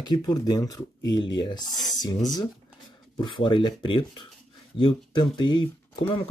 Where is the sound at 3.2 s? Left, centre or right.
Centre.